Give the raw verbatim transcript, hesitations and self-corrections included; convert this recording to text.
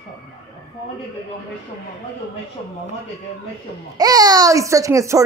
Ew, he's stretching his tortoise.